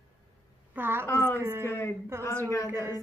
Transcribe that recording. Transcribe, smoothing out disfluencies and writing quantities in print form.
That was good. That was really good.